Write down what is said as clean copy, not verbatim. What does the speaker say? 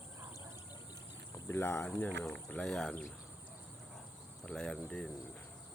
Kabilaan yan, oh, palayan. Palayan din.